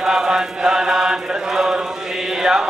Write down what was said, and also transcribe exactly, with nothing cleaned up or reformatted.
बन्धनान् मृत्योर्मुक्षीय।